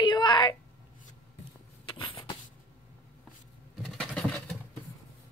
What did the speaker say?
You are.